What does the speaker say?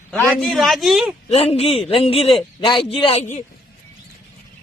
રાજી રાજી. રંગી રંગી રે, રાજી રાજી.